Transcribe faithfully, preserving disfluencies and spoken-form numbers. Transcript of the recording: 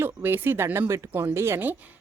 వేసి దండం పెట్టుకోండి అని.